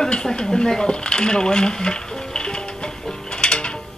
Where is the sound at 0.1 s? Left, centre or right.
Centre.